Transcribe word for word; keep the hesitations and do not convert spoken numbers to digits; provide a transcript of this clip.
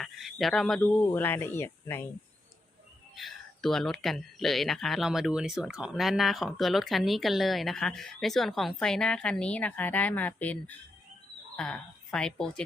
เดี๋ยวเรามาดูรายละเอียดใน ตัวรถกันเลยนะคะ เรามาดูในส่วนของด้านหน้าของตัวรถคันนี้กันเลยนะคะ ในส่วนของไฟหน้าคันนี้นะคะ ได้มาเป็น ไฟโปรเจ